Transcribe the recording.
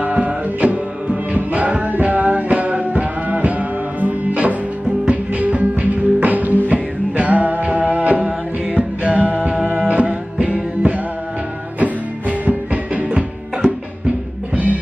Pemandangan alam indah, indah, indah.